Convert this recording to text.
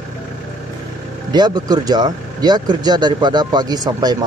Dia bekerja, dia kerja daripada pagi sampai malam.